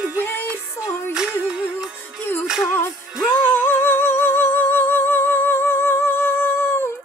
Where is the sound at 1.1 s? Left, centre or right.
Centre.